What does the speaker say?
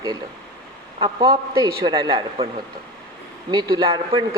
केलं, आपोआप ते ईश्वराला अर्पण होतं. मी तुला अर्पण.